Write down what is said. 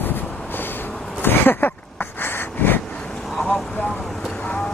I hop down.